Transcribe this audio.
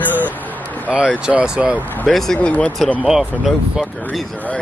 All right, you all, so I basically went to the mall for no fucking reason, right?